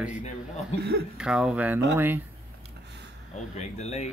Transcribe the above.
You never know. Kyle Van Noy. Oh, Greg the Lake.